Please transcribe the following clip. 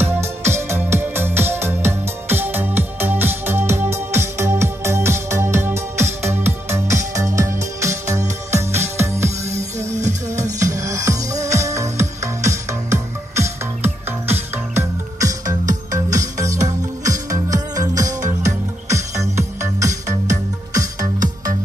整个夏天，路上并没有。